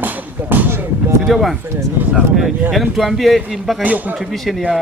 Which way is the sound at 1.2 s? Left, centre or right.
Centre.